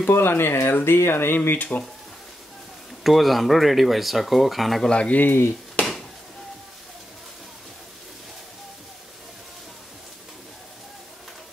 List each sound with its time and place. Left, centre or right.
0.1 s speech: left
3.0 s speech: centre
4.8 s speech: left
5.1 s speech: left